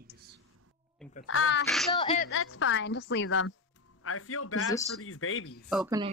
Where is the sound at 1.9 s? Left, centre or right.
Centre.